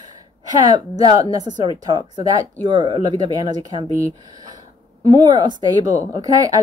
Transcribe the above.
Have the necessary talk so that your lovey-dovey energy can be more stable, okay? I